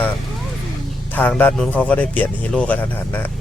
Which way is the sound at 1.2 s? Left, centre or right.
Centre.